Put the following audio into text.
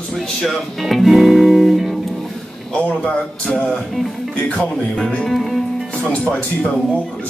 Which are all about the economy, really. This one's by T-Bone Walker.